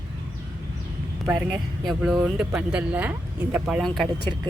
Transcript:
பாருங்கள், எவ்வளோண்டு பந்தலில் இந்த பழம் கிடச்சிருக்கு.